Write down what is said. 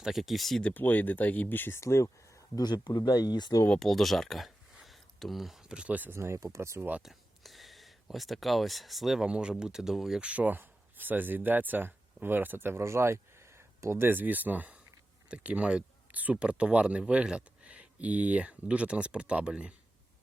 Так як і всі диплоїди, так як і більшість слив, дуже полюбляє її сливова плодожерка. Тому прийшлося з нею попрацювати. Ось така ось слива може бути, якщо все зійдеться, виростете врожай. Плоди, звісно, такі мають супертоварний вигляд і дуже транспортабельні.